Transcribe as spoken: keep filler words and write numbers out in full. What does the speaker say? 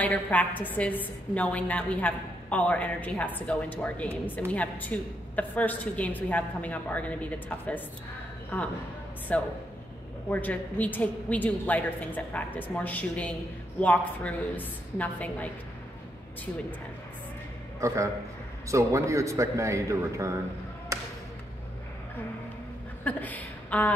Lighter practices, knowing that we have all our energy has to go into our games, and we have two, the first two games we have coming up are gonna be the toughest. Um, so we're just, we take, we do lighter things at practice, more shooting, walkthroughs, nothing like too intense. Okay. So when do you expect Maggie to return? Uh,